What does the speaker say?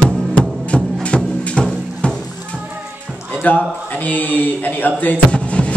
Indoc, any updates?